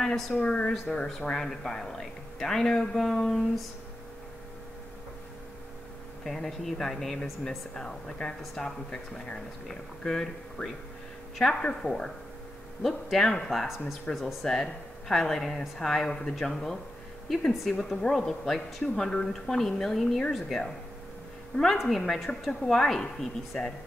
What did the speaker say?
Dinosaurs. They're surrounded by like dino bones. Vanity, thy name is Miss L. Like, I have to stop and fix my hair in this video. Good grief. Chapter 4. Look down, class, Miss Frizzle said, piloting us high over the jungle. You can see what the world looked like 220 million years ago. Reminds me of my trip to Hawaii, Phoebe said.